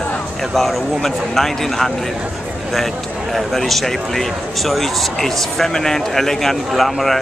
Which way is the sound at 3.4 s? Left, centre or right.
Centre.